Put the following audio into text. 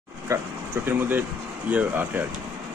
চোখের মধ্যে ইয়ে আটে আর কি।